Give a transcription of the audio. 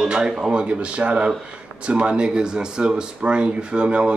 Life. I want to give a shout out to my niggas in Silver Spring, you feel me? I want